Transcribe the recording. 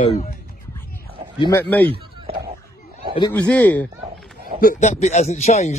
You met me. And it was here. Look, that bit hasn't changed.